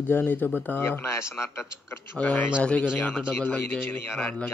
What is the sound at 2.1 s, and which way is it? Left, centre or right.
Speech, left.